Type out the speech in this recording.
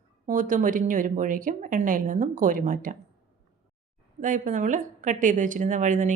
മൂത്ത് മൊരിഞ്ഞ് വരുമ്പോഴേക്കും എണ്ണയിൽ നിന്നും കോരി മാറ്റാം. ഇതാ ഇപ്പോൾ നമ്മൾ കട്ട് ചെയ്ത് വെച്ചിരുന്ന വഴുതന.